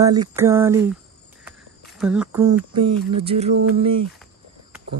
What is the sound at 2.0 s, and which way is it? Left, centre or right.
Mantra, centre.